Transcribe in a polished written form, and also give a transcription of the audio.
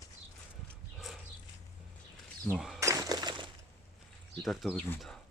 No. I tak to wygląda.